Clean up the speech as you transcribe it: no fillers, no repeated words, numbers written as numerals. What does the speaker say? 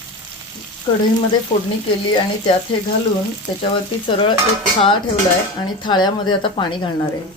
कढईमध्ये फोडणी केली आणि त्यात हे घालून त्याच्यावरती सरळ एक थाळा ठेवला आहे आणि थाळ्यामध्ये आता पाणी घालणार आहे.